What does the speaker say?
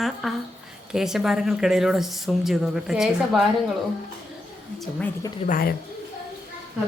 ആ കേശഭാരങ്ങൾക്കിടയിലൂടെ സൂം ചെയ്ത് നോക്കട്ടെ. കേശഭാരങ്ങളോ? ചുമ്മാ ഇരിക്കട്ടെ ഒരു ഭാരം.